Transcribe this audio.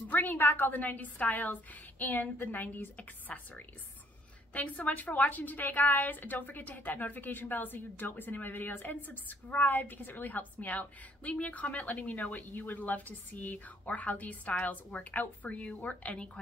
Bringing back all the 90s styles and the 90s accessories. Thanks so much for watching today, guys. Don't forget to hit that notification bell so you don't miss any of my videos, and subscribe because it really helps me out. Leave me a comment letting me know what you would love to see or how these styles work out for you, or any questions.